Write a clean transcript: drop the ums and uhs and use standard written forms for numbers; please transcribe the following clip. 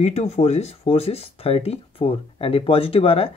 P2 force is 34 and ये positive आ रहा है।